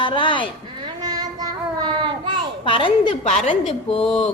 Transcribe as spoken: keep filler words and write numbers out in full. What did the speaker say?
பறந்து பறந்து.